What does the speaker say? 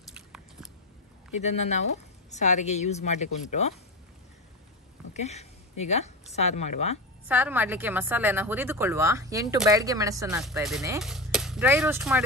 ಇದನ್ನು ನಾವು ಸಾರಿಗೆ ಯೂಸ್ ಮಾಡಲಿಕ್ಕೆ ಉಂಟು. ಓಕೆ, ಈಗ ಸಾರು ಮಾಡುವ. ಸಾರು ಮಾಡಲಿಕ್ಕೆ ಮಸಾಲೆಯನ್ನು ಹುರಿದುಕೊಳ್ಳುವ. 8 ಬ್ಯಾಡಿಗೆ ಮೆಣಸನ್ನು ಹಾಕ್ತಾ ಇದ್ದೀನಿ. ಡ್ರೈ ರೋಸ್ಟ್ ಮಾಡಿ.